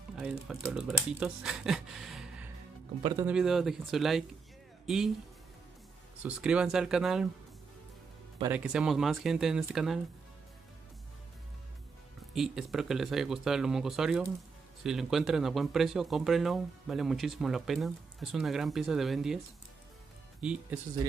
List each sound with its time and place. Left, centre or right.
0.1 s speech: centre
6.2 s speech: centre
8.4 s speech: centre
12.4 s speech: centre